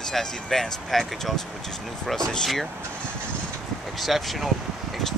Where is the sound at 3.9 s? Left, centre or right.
Centre.